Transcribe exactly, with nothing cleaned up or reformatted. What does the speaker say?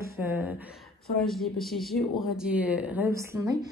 في في راجلي باش يجي وغادي غادي يوصلني.